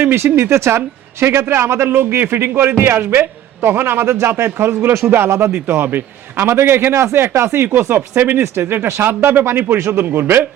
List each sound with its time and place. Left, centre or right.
0.0 s a man's voice: right